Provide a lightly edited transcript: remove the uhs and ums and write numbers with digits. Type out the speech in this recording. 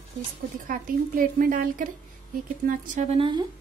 तो इसको दिखाती हूँ प्लेट में डालकर, ये कितना अच्छा बना है।